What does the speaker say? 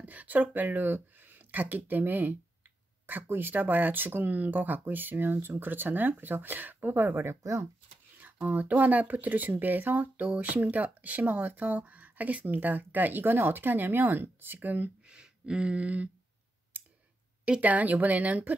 초록별로 같기 때문에 갖고 있어봐야 죽은 거 갖고 있으면 좀 그렇잖아요. 그래서 뽑아버렸고요. 또 하나 포트를 준비해서 또 심어서 하겠습니다. 그러니까 이거는 어떻게 하냐면 지금 일단 이번에는.